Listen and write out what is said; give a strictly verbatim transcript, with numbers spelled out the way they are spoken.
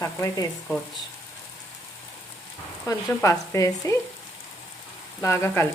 తక్కువైతే వేసుకోవచ్చు. కొంచెం పసుపు వేసి బాగా కలిపి.